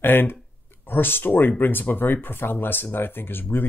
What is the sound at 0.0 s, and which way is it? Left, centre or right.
Speech, left.